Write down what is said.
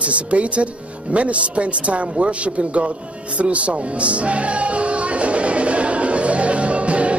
Participated, many spent time worshiping God through songs.